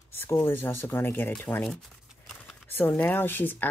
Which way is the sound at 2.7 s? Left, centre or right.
Left.